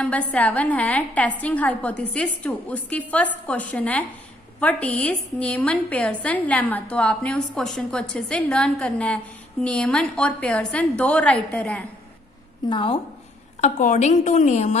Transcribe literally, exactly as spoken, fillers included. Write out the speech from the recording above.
Number seven है testing hypothesis to. उसकी first question है what is Neyman Pearson lemma. तो आपने उस क्वेश्चन को अच्छे से लर्न करना है। नेमन और पियर्सन दो राइटर हैं। Now according to Neyman.